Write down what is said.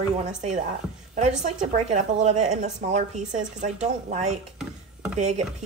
You want to say that. But I just like to break it up a little bit into smaller pieces because I don't like big